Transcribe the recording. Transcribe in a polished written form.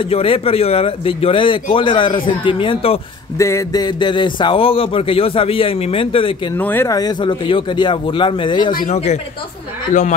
Lloré, pero lloré de cólera, de resentimiento, de desahogo, porque yo sabía en mi mente de que no era eso lo que yo quería burlarme de ella, sino que lo